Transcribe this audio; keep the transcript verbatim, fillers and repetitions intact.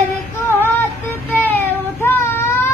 को हाथ पे उठा।